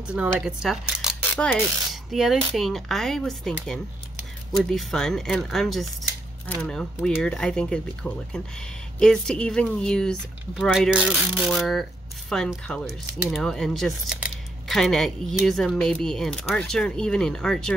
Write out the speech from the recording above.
And all that good stuff. But the other thing I was thinking would be fun, and I'm just, I don't know, weird, I think it'd be cool looking, is to even use brighter, more fun colors, you know, and just kind of use them maybe in art journal, even in art journal.